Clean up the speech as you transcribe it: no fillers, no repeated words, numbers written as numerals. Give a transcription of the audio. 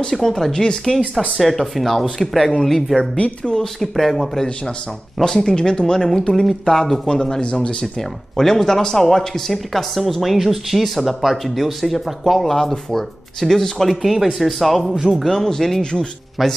Se contradiz, quem está certo afinal? Os que pregam livre-arbítrio ou os que pregam a predestinação? Nosso entendimento humano é muito limitado quando analisamos esse tema. Olhamos da nossa ótica e sempre caçamos uma injustiça da parte de Deus, seja para qual lado for. Se Deus escolhe quem vai ser salvo, julgamos ele injusto. Mas